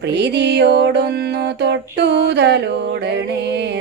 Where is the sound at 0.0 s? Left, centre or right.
Right.